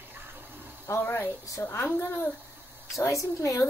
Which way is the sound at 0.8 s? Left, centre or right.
Left.